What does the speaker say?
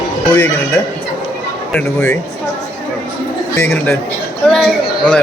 Movie എങ്ങനെയുണ്ട്? Movie എങ്ങനെയുണ്ട്? കൊള്ളാം.